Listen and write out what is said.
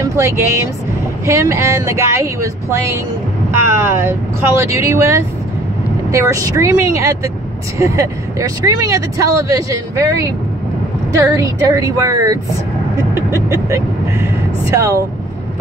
Play games. Him and the guy he was playing Call of Duty with, they were screaming at the television, very dirty, dirty words. So,